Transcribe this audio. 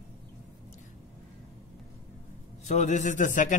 So this is the second